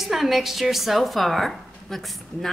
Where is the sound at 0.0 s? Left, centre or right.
Centre.